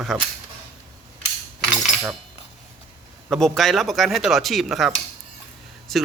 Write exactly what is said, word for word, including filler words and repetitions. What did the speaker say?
นะครับ นี่นะครับ ระบบไกลรับประกันให้ตลอดชีพนะครับ